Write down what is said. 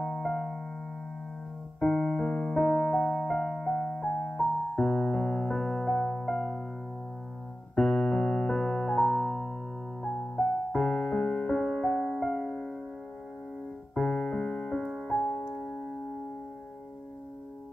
(no speech)